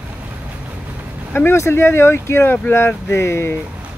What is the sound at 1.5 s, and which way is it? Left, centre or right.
Speech, left.